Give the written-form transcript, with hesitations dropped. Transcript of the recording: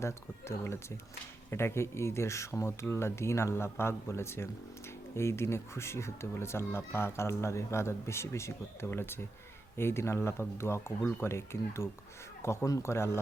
করতে বলেছে। এটাকে ঈদের সমতুল্য দিন আল্লাহ পাক বলেছে। এই দিনে খুশি হতে বলেছে আল্লাহ পাক, আর আল্লাহর ইবাদত বেশি বেশি করতে বলেছে। এই দিন আল্লাহ পাক দোয়া কবুল করে, কিন্তু কখন করে আল্লাহ।